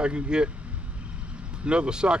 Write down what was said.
I can get another socket.